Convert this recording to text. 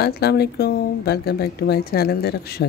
अस्सलाम वालेकुम, welcome back to my channel Darakhshan.